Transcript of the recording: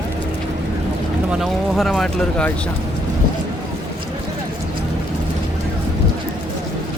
നല്ല മനോഹരമായിട്ടുള്ളൊരു കാഴ്ച.